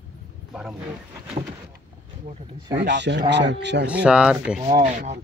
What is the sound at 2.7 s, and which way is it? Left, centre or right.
Speech, right.